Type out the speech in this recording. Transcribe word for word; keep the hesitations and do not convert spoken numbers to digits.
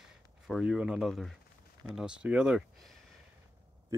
For you and another, and us together.